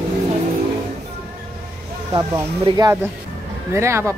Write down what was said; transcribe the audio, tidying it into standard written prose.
Tá bom, obrigada. Miren a papá.